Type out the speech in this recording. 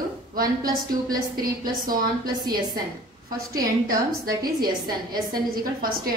1 plus 2 plus 3 plus so on plus Sn. First n terms, that is Sn. Sn is equal first.